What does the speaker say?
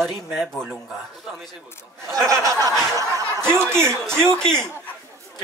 मैं बोलूंगा। वो तो हमेशा ही बोलता हूँ। क्योंकि।